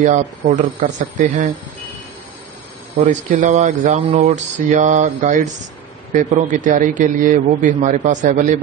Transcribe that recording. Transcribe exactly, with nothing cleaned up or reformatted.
आप ऑर्डर कर सकते हैं। और इसके अलावा एग्ज़ाम नोट्स या गाइड्स पेपरों की तैयारी के लिए वो भी हमारे पास अवेलेबल।